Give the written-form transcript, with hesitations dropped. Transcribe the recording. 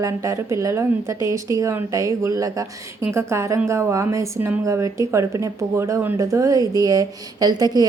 అంటారు పిల్లలు. అంత టేస్టీగా ఉంటాయి గుల్లగా. ఇంకా కారంగా వామేసినాం కాబట్టి కడుపు నొప్పి కూడా ఉండదు. ఇది హెల్త్కి.